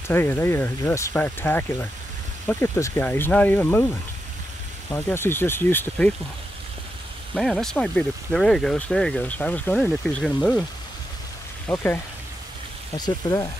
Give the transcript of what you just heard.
Tell you, they are just spectacular. Look at this guy. He's not even moving. Well, I guess he's just used to people. Man, this might be the... There he goes. There he goes. I was wondering if he was going to move. Okay. That's it for that.